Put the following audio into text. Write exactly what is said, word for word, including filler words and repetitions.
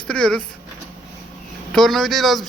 Çalıştırıyoruz. Tornavidayla az.